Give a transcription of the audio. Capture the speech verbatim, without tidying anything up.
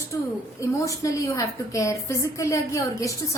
Emotionally you have to care, physically ಆಗಿ ಅವ್ರಿಗೆ ಎಷ್ಟು.